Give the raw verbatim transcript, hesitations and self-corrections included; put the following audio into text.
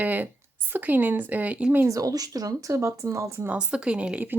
Sık iğneniz, e, ilmeğinizi oluşturun. Tığ battının altından sık iğne ile ipinizi